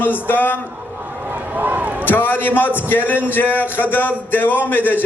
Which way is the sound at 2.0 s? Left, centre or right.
Left.